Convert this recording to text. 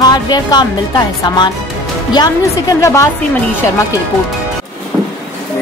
Hardware का मिलता है सामान। ज्ञान न्यूज़ सिकंदराबाद से मनीष शर्मा की रिपोर्ट।